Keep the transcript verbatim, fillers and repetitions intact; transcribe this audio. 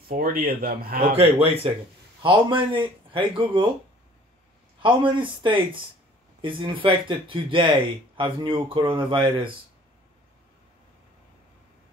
forty of them have. Okay, wait a second. How many? Hey Google, how many states is infected today have new coronavirus?